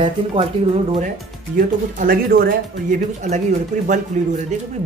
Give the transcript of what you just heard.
बेहतरीन क्वालिटी की दोनों डोर है। ये तो कुछ अलग ही डोर है और ये भी कुछ अलग ही डोर है, पूरी बल्क खुली डोर है। देखो पूरी।